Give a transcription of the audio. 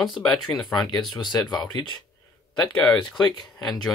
Once the battery in the front gets to a set voltage, that goes click and joins.